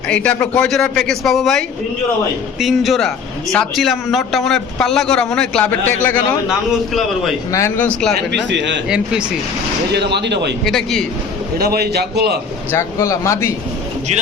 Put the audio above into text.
এটা আপনার কয় জোড়া প্যাকেজ পাবো ভাই? তিন জোড়া ভাই। তিন জোড়া। সাপছিলাম নটটা মনে হয় পাল্লা করা, মনে হয় ক্লাবের ট্যাগ লাগানো। নারায়ণগঞ্জ ক্লাবের ভাই। নারায়ণগঞ্জ ক্লাবের। NPC, হ্যাঁ। এনপিসি। এই যে এটা মাদিটা ভাই। এটা কি? এটা ভাই জাগগোলা। জাগগোলা মাদি। জিরা।